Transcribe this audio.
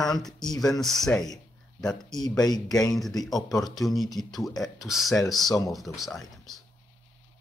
Can't even say that eBay gained the opportunity to sell some of those items.